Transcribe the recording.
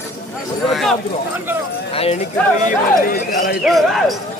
ఆయన వెనక్కి పోయి మళ్ళీ వచ్చి అలా.